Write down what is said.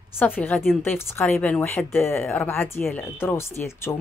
صافي غادي نضيف تقريبا واحد 4 ديال الضروس ديال الثومه.